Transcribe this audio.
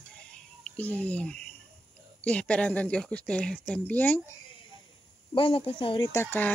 Y esperando en Dios que ustedes estén bien. Bueno, pues ahorita acá.